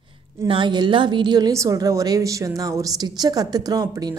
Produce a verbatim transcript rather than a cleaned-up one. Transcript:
நான் எல்லா வீடியோலையும் சொல்கிற ஒரே விஷயந்தான், ஒரு ஸ்டிச்சை கற்றுக்குறோம் அப்படின்னா.